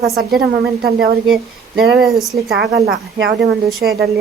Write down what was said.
ಸದ್ಯದ ಮೊಮೆಂಟಲ್ಲಿ ಅವರಿಗೆ ನೆರವೇರಿಸಲಿಕ್ಕೆ ಆಗಲ್ಲ ಯಾವುದೇ ಒಂದು ವಿಷಯದಲ್ಲಿ.